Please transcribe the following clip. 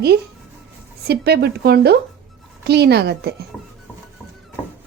ಸಿಪ್ಪೆ ಬಿಟ್ಕೊಂಡು ಕ್ಲೀನ್ ಆಗುತ್ತೆ.